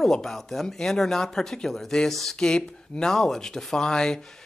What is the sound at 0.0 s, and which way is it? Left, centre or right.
Speech, centre.